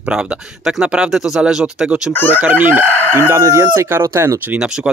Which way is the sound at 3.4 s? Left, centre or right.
Right.